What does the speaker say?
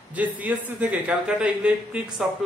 যে সিএসসি থেকে ক্যালকাটা ইলেকট্রিক।